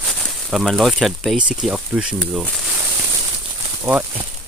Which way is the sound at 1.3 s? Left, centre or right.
Centre.